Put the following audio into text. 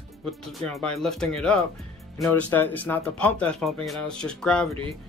With, you know, by lifting it up, you notice that it's not the pump that's pumping it out, it's just gravity.